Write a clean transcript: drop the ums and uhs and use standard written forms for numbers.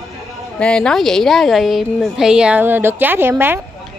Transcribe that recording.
Nè, nói vậy đó rồi thì được giá thì em bán.